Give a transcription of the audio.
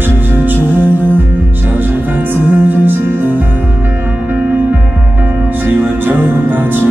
只是觉得笑是把自己心的，喜欢就能把。